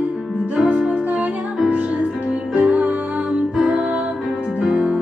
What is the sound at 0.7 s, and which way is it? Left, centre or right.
Music, right.